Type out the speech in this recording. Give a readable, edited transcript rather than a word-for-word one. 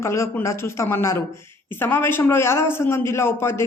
కలగకుండా చూస్తామన్నారు. ఈ సమావేశంలో యాదవ సంఘం జిల్లా ఉపాధ్యక్షులు.